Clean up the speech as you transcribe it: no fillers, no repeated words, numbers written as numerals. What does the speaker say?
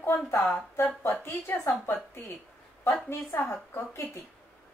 कोणता? तर पतीच्या संपत्तीत पत्नीचा हक्क किती?